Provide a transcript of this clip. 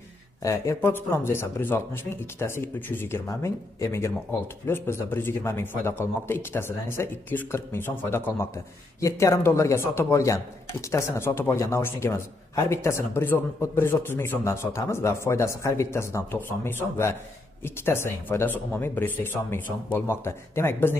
AirPods Pro'miz esa 160 ming, ikkitasi 320 ming, M26 Plus bizda 120 ming foyda qolmoqda, ikkitasidan esa 240 ming so'm foyda qolmoqda. 7,5 dollarga sotib olgan, ikkitasini sotib olgan naushnikimiz har bittasini 130 ming so'mdan sotamiz va foydasi har bittasidan 90 ming so'm va ikkitasining foydasi umumiy 180 ming so'm bo'lmoqda. Demak, bizning